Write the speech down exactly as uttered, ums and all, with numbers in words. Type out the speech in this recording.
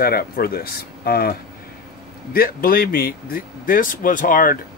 Setup for this. Uh, th- believe me, th- this was hard.